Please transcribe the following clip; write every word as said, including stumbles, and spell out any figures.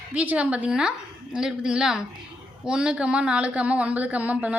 வீச்சகம் பார்த்தீங்கன்னா இங்கே இருக்கு பார்த்தீங்களா? ஒன்று கம்மா நாலு கம்மா ஒன்பது கம்மா பதினாறு.